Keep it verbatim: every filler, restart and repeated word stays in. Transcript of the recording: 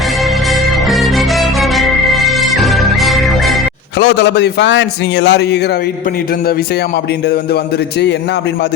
Hello தளபதி fans, நீங்கள் எல்லாரும் ஈகராக wait பண்ணிட்டு இருந்த விஷயம் அப்படின்றது வந்து வந்துருச்சு. என்ன அப்படின்னு பார்த்து.